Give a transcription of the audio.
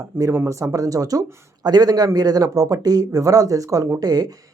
మీరు మమ్మల్ని సంప్రదించవచ్చు. అదేవిధంగా మీరు ఏదైనా ప్రాపర్టీ వివరాలు తెలుసుకోవాలనుకుంటే.